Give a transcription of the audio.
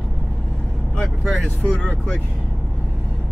All right, prepare his food real quick.